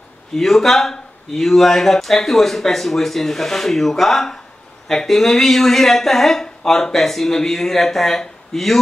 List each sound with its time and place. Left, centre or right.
0.3 s speech: centre